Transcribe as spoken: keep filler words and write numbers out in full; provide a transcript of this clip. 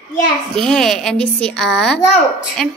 Yes. Yeah, and this is a Goat. And.